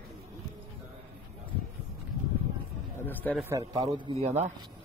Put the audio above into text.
Cadê os teleféricos? Parou de andar?